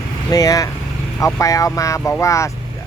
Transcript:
นี่ฮะเอาไปเอามาบอกว่า